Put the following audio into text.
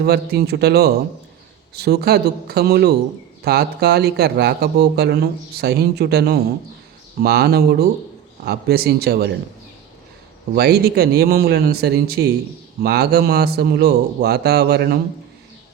నిర్వర్తించుటలో సుఖ దుఃఖములు తాత్కాలిక రాకపోకలను సహించుటను మానవుడు అభ్యసించవలెను. వైదిక నియమములనుసరించి మాఘమాసములో వాతావరణం.